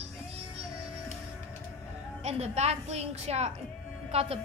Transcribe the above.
And the back blings, yeah, got the